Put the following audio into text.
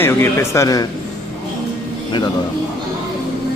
여기 뱃살을 여기다 넣어요.